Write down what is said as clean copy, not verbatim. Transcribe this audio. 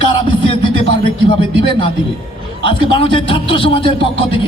কারা বিসিএস দিতে পারবে, কিভাবে দিবে না দিবে। আজকে বাংলাদেশের ছাত্র সমাজের পক্ষ থেকে।